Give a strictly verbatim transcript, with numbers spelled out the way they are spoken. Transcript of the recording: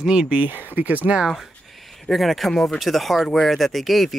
Need be, because now you're gonna come over to the hardware that they gave you.